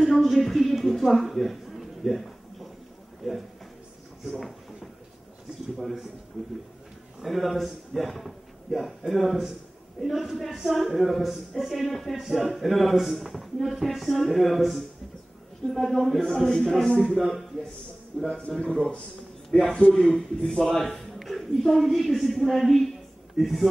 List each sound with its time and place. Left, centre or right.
0.0 s a sound: centre
3.2 s speech: centre
7.2 s speech: centre
19.7 s speech: centre
20.1 s speech: centre